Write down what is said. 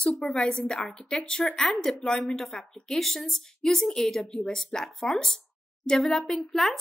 Supervising the architecture and deployment of applications using AWS platforms, developing plans